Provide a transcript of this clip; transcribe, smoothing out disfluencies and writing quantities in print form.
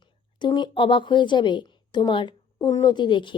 তুমি অবাক হয়ে যাবে তোমার উন্নতি দেখে।